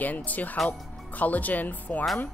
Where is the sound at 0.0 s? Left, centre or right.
Left.